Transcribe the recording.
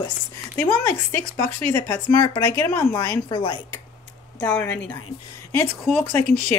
They want like $6 for these at PetSmart, but I get them online for like $1.99. And it's cool because I can share.